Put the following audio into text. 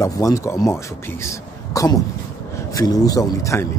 Loved ones got to march for peace. Come on. Funeral's the only time.